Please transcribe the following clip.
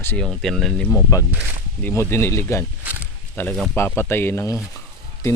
Kasi yung tinanim mo, pag hindi mo diniligan, talagang papatayin ng.